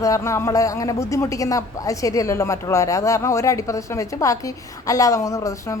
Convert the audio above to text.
കാരണം നമ്മൾ അങ്ങനെ ബുദ്ധിമുട്ടിക്കുന്ന ശരിയല്ലല്ലോ മറ്റുള്ളവരെ. അത് കാരണം ഒരടി പ്രദക്ഷിണം വെച്ച് ബാക്കി അല്ലാതെ 3 പ്രദക്ഷിണം.